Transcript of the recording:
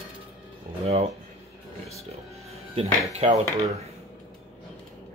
Pull it out. Okay, still didn't have a caliper.